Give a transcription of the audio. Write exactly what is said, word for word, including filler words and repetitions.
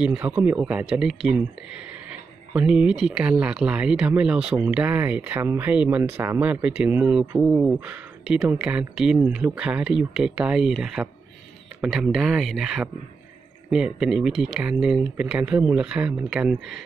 กินเขาก็มีโอกาสจะได้กิน มันมีวิธีการหลากหลายที่ทำให้เราส่งได้ทำให้มันสามารถไปถึงมือผู้ที่ต้องการกินลูกค้าที่อยู่ไกลๆนะครับ มันทำได้นะครับ เนี่ยเป็นอีกวิธีการหนึ่งเป็นการเพิ่มมูลค่าเหมือนกัน